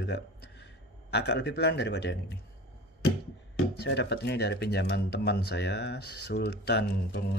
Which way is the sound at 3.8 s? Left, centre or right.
Left.